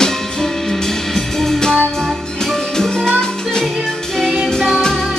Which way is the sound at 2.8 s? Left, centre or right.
Centre.